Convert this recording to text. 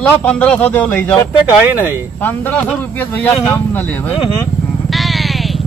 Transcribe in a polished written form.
लो, 1500 देव, ले जाओ। कितने का ही नहीं। 1500 रुपये से भैया कम न लेबे।